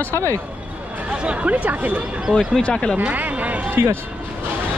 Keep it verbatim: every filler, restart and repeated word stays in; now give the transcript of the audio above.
খাবে? এক্ষুনি চা খেলে। ও, এক্ষুনি চা খেলাম না? হ্যাঁ হ্যাঁ। ঠিক আছে।